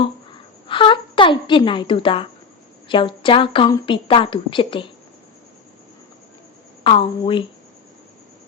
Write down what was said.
ဟားတိုက်ပစ်နိုင်သူသာယောက်ျားကောင်းပီသသူဖြစ်တယ်။အောင်ဝေး။